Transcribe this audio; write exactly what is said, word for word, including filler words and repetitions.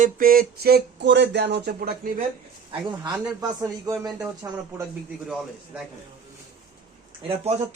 পেয়ে চেক করে দেন হচ্ছে প্রোডাক্ট নেবেন। একদম হান্ড্রেড পার্সেন্ট রিকোয়ারমেন্টে হচ্ছে আমরা প্রোডাক্ট বিক্রি করি অলওয়েজ। দেখেন, এটা পঁচাত্তর।